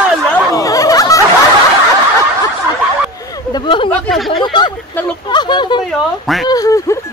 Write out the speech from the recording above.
Love you! Dabuhan nga ka. Naglupok ka, pre, oh.